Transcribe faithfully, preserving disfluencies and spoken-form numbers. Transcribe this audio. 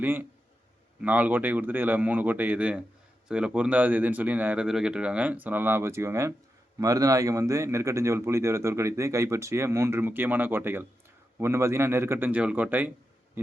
நாலு கோட்டை கொடுத்துட்டு இதில் மூணு கோட்டை எது, ஸோ இதில் பொருந்தாதது எதுன்னு சொல்லி நிறைய தடவை கேட்டிருக்காங்க. ஸோ நல்லா ஞாபகம் வச்சுக்கோங்க. மருதநாயகம் வந்து நெற்கட்டுஞ்செவல் புலித்தேவரை தோற்கடித்து கைப்பற்றிய மூன்று முக்கியமான கோட்டைகள். ஒன்று பார்த்தீங்கன்னா நெற்கட்டுஞ்செவல் கோட்டை.